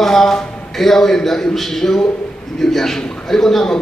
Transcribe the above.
Keya wenda irushijeho, ibyo byashoboka, ariko nta.